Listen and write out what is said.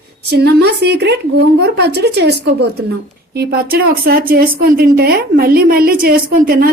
చిన్నమ్మ సీక్రెట్ గోంగూర పచ్చడి చేసుకోబోతున్నాం. ఈ పచ్చడి ఒకసారి చేసుకొని తింటే మళ్ళీ మళ్ళీ చేసుకొని తినాలి.